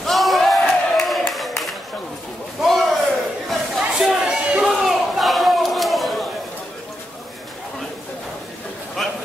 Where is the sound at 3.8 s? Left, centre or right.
Centre.